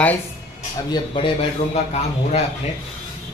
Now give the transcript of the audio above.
Guys अब ये बड़े बेडरूम का काम हो रहा है अपने।